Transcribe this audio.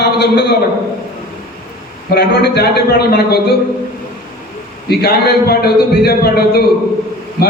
ఉండదు వాళ్ళకు. మరి అటువంటి జాతీయ పార్టీలు మనకు వద్దు. ఈ కాంగ్రెస్ పార్టీ వద్దు, బీజేపీ పార్టీ వద్దు.